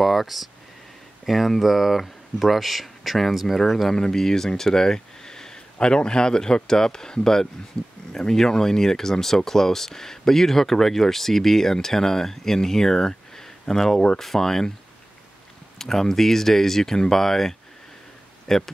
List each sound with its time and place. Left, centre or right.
0.0 s a sound: centre
1.2 s speech: centre
3.9 s speech: centre
15.8 s speech: centre